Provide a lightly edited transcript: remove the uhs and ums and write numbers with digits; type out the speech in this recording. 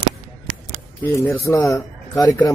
ఈ నిరసన కార్యక్రమం.